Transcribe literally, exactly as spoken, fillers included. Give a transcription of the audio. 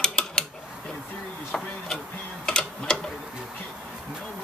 And in theory, you spray it in the pan, microwave it, you're okay. No.